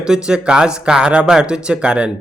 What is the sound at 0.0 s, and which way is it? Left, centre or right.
Speech, centre.